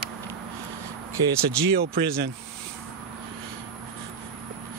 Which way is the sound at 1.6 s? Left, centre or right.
Centre.